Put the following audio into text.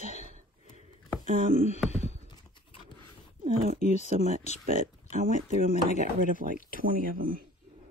I don't use so much, but I went through them and I got rid of like 20 of them.